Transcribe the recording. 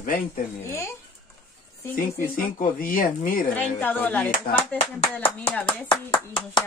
20, mire. 5 y 5, 10, mire. 30 dólares. De parte siempre de la amiga Bessie y José.